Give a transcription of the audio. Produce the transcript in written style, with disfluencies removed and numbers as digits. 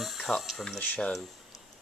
Cut from the show.